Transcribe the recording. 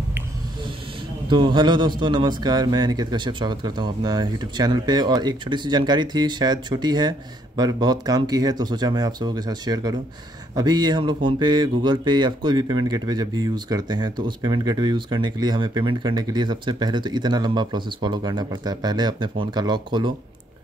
तो हेलो दोस्तों, नमस्कार। मैं अनिकेत कश्यप स्वागत करता हूं अपना यूट्यूब चैनल पे। और एक छोटी सी जानकारी थी, शायद छोटी है पर बहुत काम की है, तो सोचा मैं आप सबों के साथ शेयर करूं। अभी ये हम लोग फ़ोनपे, गूगल पे या कोई भी पेमेंट गेटवे जब भी यूज़ करते हैं तो उस payment gateway use करने के लिए हमें पेमेंट करने के लिए सबसे पहले तो इतना लंबा प्रोसेस फॉलो करना पड़ता है। पहले अपने फ़ोन का लॉक खोलो।